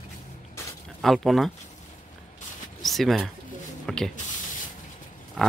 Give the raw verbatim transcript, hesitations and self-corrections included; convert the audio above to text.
আলপনা সিমায়া, ওকে।